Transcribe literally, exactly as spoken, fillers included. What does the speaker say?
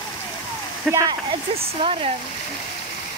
Ja, het is warm.